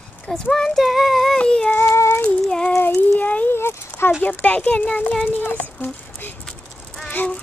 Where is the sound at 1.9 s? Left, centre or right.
Left.